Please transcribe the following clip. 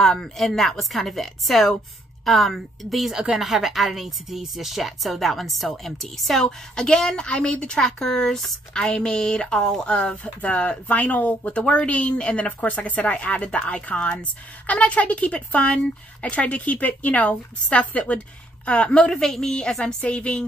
And that was kind of it. So these, again, I haven't added any to these just yet. So that one's still empty. So again, I made the trackers. I made all of the vinyl with the wording. And then of course, like I said, I added the icons. I mean, I tried to keep it fun. I tried to keep it, you know, stuff that would motivate me as I'm saving.